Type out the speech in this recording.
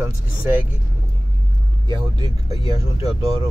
Santos que segue e a Rodrigo e a João Teodoro.